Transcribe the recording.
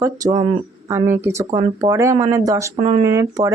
আমি কিছুক্ষণ পরে মানে 10-15 মিনিট পরে।